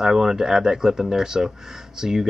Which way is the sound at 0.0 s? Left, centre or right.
Centre.